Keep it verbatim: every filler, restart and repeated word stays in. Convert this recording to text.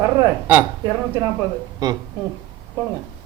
வர்றேன். ஆ. இரநூத்தி நாற்பது. ம். ம், போடுங்க.